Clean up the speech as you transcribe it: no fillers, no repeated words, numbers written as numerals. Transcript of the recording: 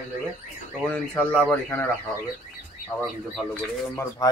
যাবে, তখন ইনশাল্লাহ আবার এখানে রাখা হবে, আবার ভালো করে। আমার ভাই।